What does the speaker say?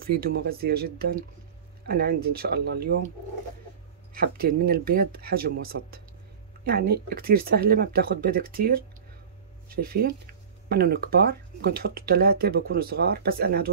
مفيدة ومغذية جدا. أنا عندي إن شاء الله اليوم حبتين من البيض حجم وسط، يعني كتير سهلة، ما بتاخد بيض كتير. شايفين منهم كبار، ممكن تحطوا 3 بيكونوا صغار، بس أنا هدول.